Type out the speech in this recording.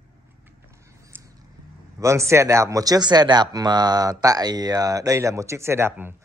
Vâng, xe đạp, một chiếc xe đạp mà tại đây là một chiếc xe đạp.